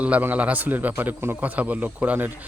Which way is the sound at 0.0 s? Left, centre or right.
Right.